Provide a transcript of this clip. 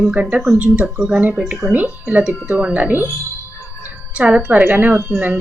కంటే కొంచెం తక్కువగానే పెట్టుకుని ఇలా తిప్పుతూ ఉండాలి. చాలా త్వరగానే అవుతుందండి.